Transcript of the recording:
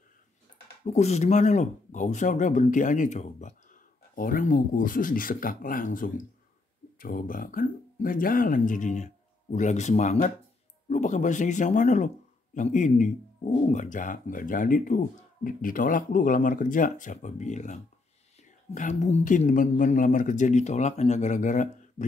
Lu kursus di mana lo? Gak usah, udah berhenti aja coba. Orang mau kursus disekak langsung. Coba, kan nggak jalan jadinya. Udah lagi semangat, lu pakai bahasa Inggris yang mana lo? Yang ini. Oh, nggak jadi tuh. Ditolak lu ngelamar kerja. Siapa bilang? Nggak mungkin teman-teman ngelamar kerja ditolak hanya gara-gara.